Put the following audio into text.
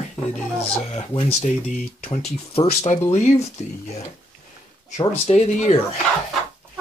It is Wednesday the 21st, I believe, the shortest day of the year.